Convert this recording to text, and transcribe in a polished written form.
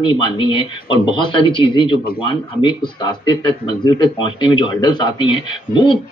नहीं माननी है और बहुत सारी चीजें जो भगवान हमें उस रास्ते तक, मंजिल तक पहुंचने में जो हर्डल्स आती हैं, वो।